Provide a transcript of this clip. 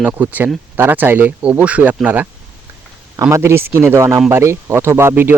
খুঁজছেন, তারা চাইলে অবশ্যই আপনারা আমাদের স্ক্রিনে দেওয়া নাম্বারে অথবা ভিডিও।